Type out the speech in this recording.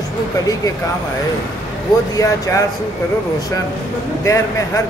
खुशबू कली के काम आए, वो दिया चार सू करो रोशन, दहर में हर।